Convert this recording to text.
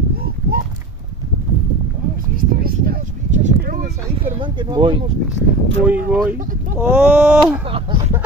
¿Has visto estos bichos enormes ahí, Germán, que no Voy. Habíamos visto? Voy, voy. ¡Oh!